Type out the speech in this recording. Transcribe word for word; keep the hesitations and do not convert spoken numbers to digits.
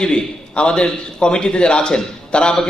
আমাদের কমিটিতে যারা আছেন তারা আমাকে।